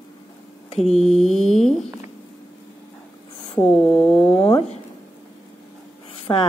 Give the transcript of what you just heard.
3, 4, 5.